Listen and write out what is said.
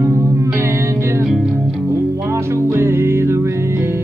And you wash away the rain.